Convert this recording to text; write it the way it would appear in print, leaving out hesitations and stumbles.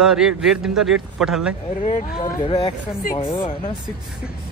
Rate दिउँ त, rate पठानलाई। Rate धेरै एक्सन भयो होइन, 6।